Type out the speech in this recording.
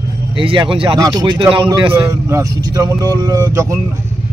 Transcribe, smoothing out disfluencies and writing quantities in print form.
এই যে এখন যে আদিত্য বৈদ্য নাম উঠে আসে। না, সুচিত্রা মণ্ডল যখন